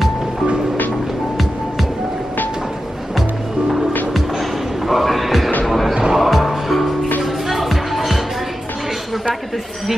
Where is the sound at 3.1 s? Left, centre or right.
Centre.